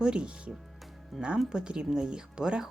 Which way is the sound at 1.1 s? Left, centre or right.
Centre.